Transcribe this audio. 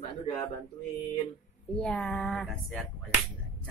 Mbak udah bantuin. Iya. Sehat pokoknya.